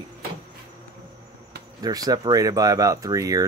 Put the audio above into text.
They're separated by about 3 years.